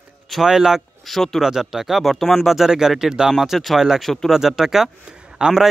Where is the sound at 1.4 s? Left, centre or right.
Centre.